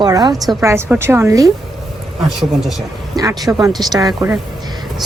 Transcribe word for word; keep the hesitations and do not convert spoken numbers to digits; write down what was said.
করা। So price পড়ছে only আটশো পঞ্চাশ টাকা। আটশো পঞ্চাশ টাকা করে।